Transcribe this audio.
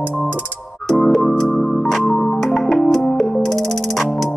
(no speech)